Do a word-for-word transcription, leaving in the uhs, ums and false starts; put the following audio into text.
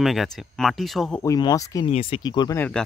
গেছে, মাটিসহ ওই মসকে নিয়ে এসে কী করবেন, এর গাছ।